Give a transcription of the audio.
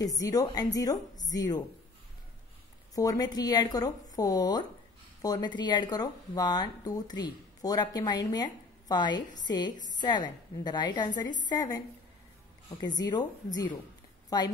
0 and 0 0। 4 में 3 add करो 4, 4 में 3 ऐड करो 1 2 3, 4 आपके माइंड में है, 5 6 7। The right answer is 7। Okay, 0 0, 5।